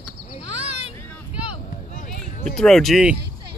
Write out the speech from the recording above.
Good throw, G.